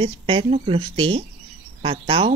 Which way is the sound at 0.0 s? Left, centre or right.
Centre.